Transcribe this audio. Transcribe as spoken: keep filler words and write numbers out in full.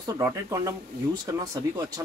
तो dotted condom use करना सभी को अच्छा।